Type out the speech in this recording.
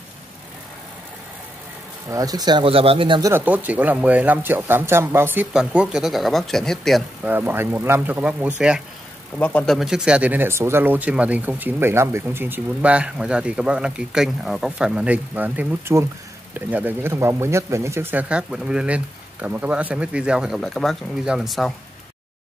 Và chiếc xe có giá bán bên em rất là tốt, chỉ có là 15.800.000, bao ship toàn quốc cho tất cả các bác chuyển hết tiền và bảo hành 1 năm cho các bác mua xe. Các bác quan tâm đến chiếc xe thì liên hệ số Zalo trên màn hình 0975 709 943. Ngoài ra thì các bác đăng ký kênh ở góc phải màn hình và ấn thêm nút chuông để nhận được những thông báo mới nhất về những chiếc xe khác vẫn video lên. Cảm ơn các bác đã xem hết video, hẹn gặp lại các bác trong video lần sau.